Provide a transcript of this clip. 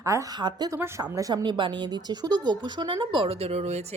আর হাতে তোমার সামনাসামনি বানিয়ে দিচ্ছে। শুধু গোপুসোনা না, বড়দেরও রয়েছে।